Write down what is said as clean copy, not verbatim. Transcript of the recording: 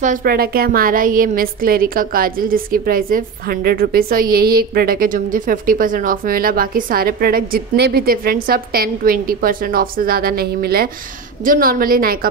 First product है हमारा ये मिस क्लेरी का काजल, जिसकी प्राइस है 100 रुपीज़। और यही एक प्रोडक्ट है जो मुझे 50% ऑफ में मिला। बाकी सारे प्रोडक्ट जितने भी थे फ्रेंड्स सब 10-20% ऑफ से ज़्यादा नहीं मिले, जो नॉर्मली नायका।